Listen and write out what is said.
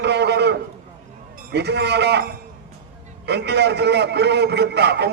రావు గారు, విజయవాడ, ఎన్టీఆర్ జిల్లా కుడివైపు గిత్త.